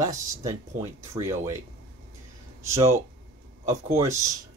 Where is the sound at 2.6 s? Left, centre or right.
Centre.